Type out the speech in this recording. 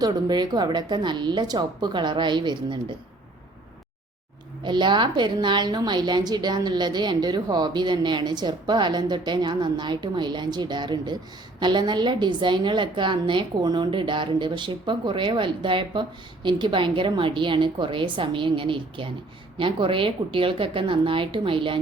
തൊടുമ്പോഴേക്കും അവിടെയൊക്കെ നല്ല ചുവപ്പ് കളറായി വരുന്നുണ്ട്. എല്ലാ പെരുന്നാളിനും മൈലാഞ്ചി ഇടുക എന്നുള്ളത് എന്റെ ഒരു ഹോബി തന്നെയാണ്. ചെറുപ്പകാലം തൊട്ടേ ഞാൻ നന്നായിട്ട് മൈലാഞ്ചി ഇടാറുണ്ട്. നല്ല നല്ല ഡിസൈനുകളൊക്കെ അന്നേ കൂണുകൊണ്ട് ഇടാറുണ്ട്. പക്ഷെ ഇപ്പം കുറേ വലുതായപ്പോൾ എനിക്ക് ഭയങ്കര മടിയാണ് കുറേ സമയം ഇങ്ങനെ ഇരിക്കാൻ. ഞാൻ കുറേ കുട്ടികൾക്കൊക്കെ നന്നായിട്ട് മൈലാഞ്ചി